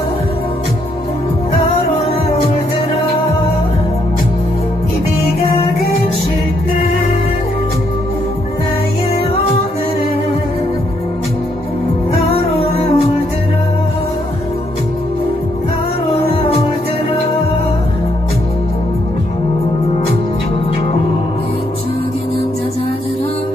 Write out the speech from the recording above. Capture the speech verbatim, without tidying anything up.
너로 물들어. 이 비가 그칠 때 나의 오늘은 너로 물들어, 너로 물들어. 내 쪽에는 다 잘 들어.